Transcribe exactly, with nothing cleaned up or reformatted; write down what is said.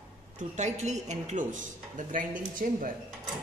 To tightly enclose the grinding chamber.